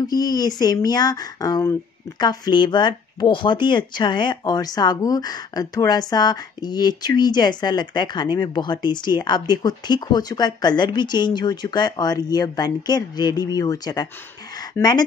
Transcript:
क्योंकि ये सेमिया का फ्लेवर बहुत ही अच्छा है और सागु थोड़ा सा ये चुई जैसा लगता है, खाने में बहुत टेस्टी है। आप देखो थिक हो चुका है, कलर भी चेंज हो चुका है और ये बन के रेडी भी हो चुका है। मैंने।